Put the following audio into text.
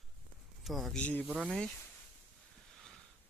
Так, зібраний.